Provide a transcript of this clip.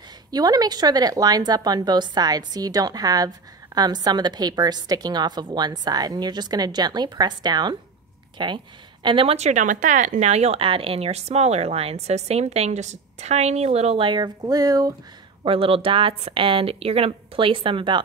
You want to make sure that it lines up on both sides so you don't have some of the paper sticking off of one side. And you're just going to gently press down, okay? And then once you're done with that, now you'll add in your smaller lines. So same thing, just a tiny little layer of glue or little dots, and you're going to place them about